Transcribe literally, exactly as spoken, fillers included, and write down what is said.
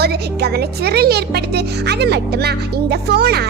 கவனச்சிதறல் ஏற்படுது. அது மட்டுமா, இந்த போனால்.